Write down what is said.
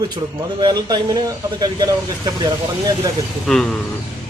വെച്ച് കൊടുക്കും. അത് വേനൽ ടൈമിന് അത് കഴിക്കാൻ അവർക്ക് ഇഷ്ടപ്പെടുകയാണ്. കുറഞ്ഞ ഇതിലൊക്കെ കഴിക്കും.